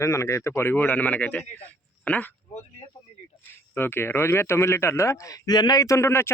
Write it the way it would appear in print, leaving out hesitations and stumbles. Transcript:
మనకైతే పొడిగి కూడా అండి మనకైతే అన్నా. ఓకే, రోజు మీద 9 లీటర్లు. ఇది ఎన్ని అవుతుంటుండొచ్చు?